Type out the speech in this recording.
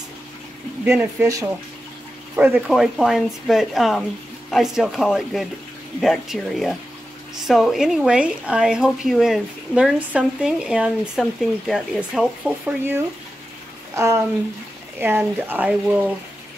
Beneficial for the koi ponds, but I still call it good bacteria. So anyway, I hope you have learned something and something that is helpful for you. And I will